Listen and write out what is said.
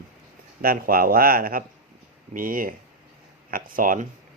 ด้านขวาว่านะครับ มี อักษร